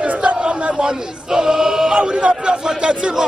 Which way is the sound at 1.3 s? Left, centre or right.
Centre.